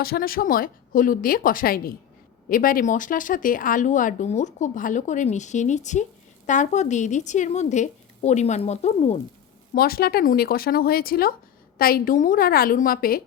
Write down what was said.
কষানোর সময় হলুদ দিয়ে কষাইনি। এবারে মশলার সাথে আলু আর ডুমুর খুব ভালো করে মিশিয়ে নিচ্ছি। তারপর দিয়ে দিচ্ছি এর মধ্যে পরিমাণ মতো নুন। মশলাটা নুনে কষানো হয়েছিল, তাই ডুমুর আর আলুর মাপে।